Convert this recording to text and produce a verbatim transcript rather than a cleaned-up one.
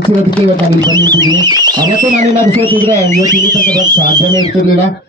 ಇವತ್ತು ನಾನು ಇಲ್ಲಿ ಬಂದು ನಿಂತಿದ್ದೀನಿ. ಅವತ್ತು ನಾನೇನಾದ್ರು ಸೋತಿದ್ರೆ ಇವತ್ತು ಇಲ್ಲಿ ತನಕ ಬರಕ್ ಸಾಧ್ಯನೇ ಇರ್ತಿರ್ಲಿಲ್ಲ.